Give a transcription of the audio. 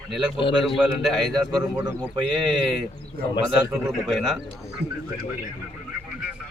నెలకు 30 రూపాయలు అంటే 5 హాస్పిటల్ 30, 100 హాస్పిటల్ కూడా 30నా?